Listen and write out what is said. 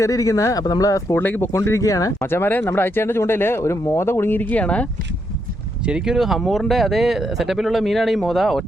കയറിയിരിക്കുന്നത്. അപ്പോൾ നമ്മൾ സ്പോട്ടിലേക്ക് പൊയ്ക്കൊണ്ടിരിക്കുകയാണ്. മച്ചന്മാരെ, നമ്മുടെ അയച്ചേണ്ട ചൂണ്ടയിൽ ഒരു മോത കുടുങ്ങിയിരിക്കുകയാണ്. ശരിക്കൊരു ഹമൂറിന്റെ അതേ സെറ്റപ്പിലുള്ള മീനാണ് ഈ മോത.